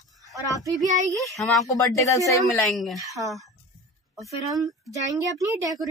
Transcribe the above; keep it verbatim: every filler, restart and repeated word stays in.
और आप ही भी आएगी। हम आपको बर्थडे गर्ल से ही मिलाएंगे। हाँ, और फिर हम जाएंगे अपनी डेकोरेशन।